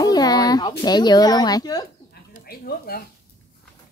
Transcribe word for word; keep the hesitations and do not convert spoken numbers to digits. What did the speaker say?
Bẹ dừa luôn rồi.